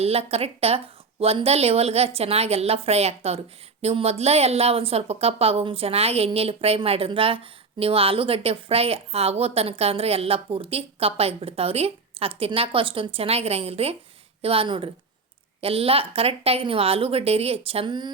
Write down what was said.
ಎಲ್ಲ ಕರೆಕ್ಟ ಒಂದೇ ಲೆವೆಲ್ಗೆ ಚೆನ್ನಾಗೆಲ್ಲ ಫ್ರೈ ಆಗ್ತಾವ್ರಿ. ನೀವು ಮೊದಲೇ ಎಲ್ಲ ಒಂದು ಸ್ವಲ್ಪ ಕಪ್ಪಾಗೋಂಗೆ ಚೆನ್ನಾಗಿ ಎಣ್ಣೆಯಲ್ಲಿ ಫ್ರೈ ಮಾಡಿರಂದ್ರೆ ನೀವು ಆಲೂಗಡ್ಡೆ ಫ್ರೈ ಆಗೋ ತನಕ ಅಂದ್ರೆ ಎಲ್ಲ ಪೂರ್ತಿ ಕಪ್ಪಾಗಿಬಿಡ್ತಾವ್ರಿ. ಆಗ ತಿನ್ನೋಕ್ಕೂ ಅಷ್ಟೊಂದು ಚೆನ್ನಾಗಿರಂಗಿಲ್ಲ ರೀ. ಇವಾಗ ನೋಡಿರಿ, ಎಲ್ಲ ಕರೆಕ್ಟಾಗಿ ನೀವು ಆಲೂಗಡ್ಡೆ ರೀ ಚಂದ.